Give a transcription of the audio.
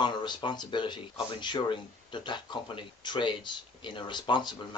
On a responsibility of ensuring that that company trades in a responsible